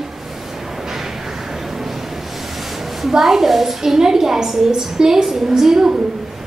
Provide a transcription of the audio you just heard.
Why does inert gases place in zero group?